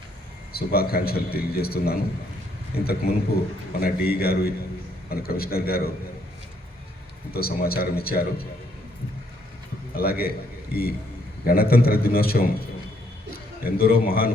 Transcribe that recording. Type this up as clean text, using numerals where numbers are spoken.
శుభాకాంక్షలు తెలియజేస్తున్నాను. ఇంతకు మునుపు మన డిఈ గారు, మన కమిషనర్ గారు ఎంతో సమాచారం ఇచ్చారు. అలాగే ఈ గణతంత్ర దినోత్సవం ఎందరో.